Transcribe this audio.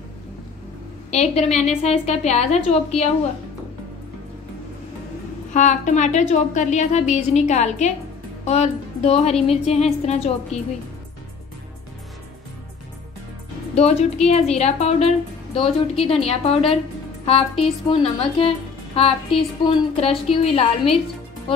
एक दरमियाने साइज़ का प्याज है चॉप किया हुआ। हाफ टमाटर चॉप कर लिया था बीज निकाल के, और 2 हरी मिर्चें हैं इस तरह चॉप की हुई। 2 चुटकी है ज़ीरा पाउडर, 2 चुटकी धनिया powder, half teaspoon नमक है, half teaspoon crush की हुई लाल मिर्च। और